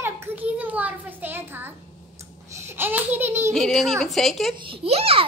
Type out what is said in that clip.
Up cookies and water for Santa, and then he didn't even He didn't even take it? Yeah.